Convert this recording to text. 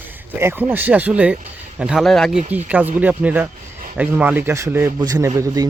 তো এখন আসি আসলে ঢালাইয়ের আগে কি কাজগুলি আপনারা একজন মালিক আসলে বুঝে নেবে। যদি।